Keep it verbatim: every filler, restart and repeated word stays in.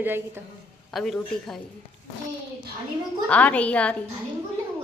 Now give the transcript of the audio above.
जाएगी तो अभी रोटी खाएगी। थाली में आ रही आ रही। थाली में।